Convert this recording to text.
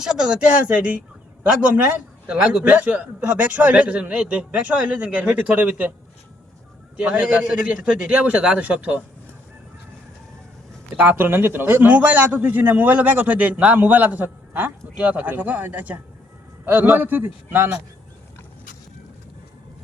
7,000 টাকা আছে, এডি লাগবো আপনার? তা লাগবে ব্যাগ। হ্যাঁ, ব্যাগ সহ। ব্যাগ এই দে। ব্যাগ সহ হইলে দেন গাড়ি। হেঁটে থোড়ে ভিতরে। এটা ভিতরে থই দে। টিয়া পয়সা যা আছে সব থ। এটা আতর নেন যেত না। মোবাইল আতো তুইছি না, মোবাইল ব্যাগ থই দেন। না, মোবাইল আছে থাক। হ্যাঁ। টিয়া থাকে। আচ্ছা। এ, মোবাইল থই দে। না না।